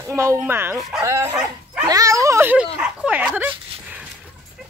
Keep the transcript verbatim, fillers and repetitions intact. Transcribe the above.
Màu mảng. Nào, ôi, khỏe thật đấy.